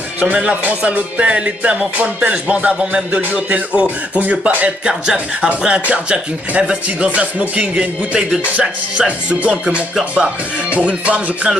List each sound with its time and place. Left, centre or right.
0.4 s music: right
4.8 s speech: centre
5.6 s music: right